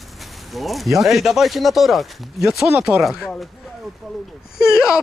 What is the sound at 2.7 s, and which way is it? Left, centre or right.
Speech, centre.